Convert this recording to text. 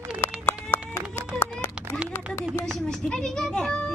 ありがとう、手拍子もしてくれてね。